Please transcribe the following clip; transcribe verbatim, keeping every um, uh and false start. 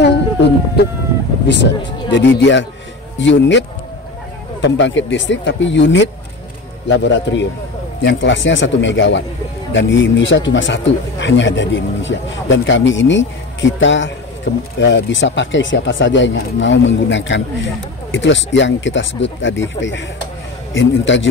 Untuk research. Jadi dia unit pembangkit listrik, tapi unit laboratorium yang kelasnya satu megawatt. Dan di Indonesia cuma satu, hanya ada di Indonesia. Dan kami ini kita ke, e, bisa pakai siapa saja yang mau menggunakan. Itu yang kita sebut tadi ya, intangible.